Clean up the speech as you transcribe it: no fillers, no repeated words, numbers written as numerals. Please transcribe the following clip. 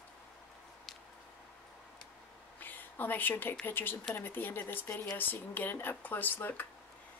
I'll make sure and take pictures and put them at the end of this video so you can get an up-close look.